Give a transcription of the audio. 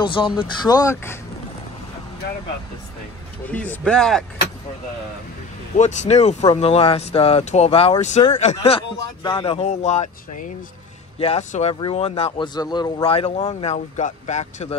On the truck. I forgot about this thing. He's back. For the What's new from the last 12 hours, sir? Not a whole lot changed. Yeah, so everyone, that was a little ride along. Now we've got back to the